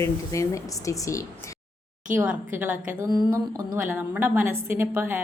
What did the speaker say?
നിന്ന് സ്റ്റിച്ച് ചെയ്യും. ഈ വർക്കുകളൊക്കെ ഇതൊന്നും ഒന്നുമല്ല, നമ്മുടെ മനസ്സിനിപ്പോൾ.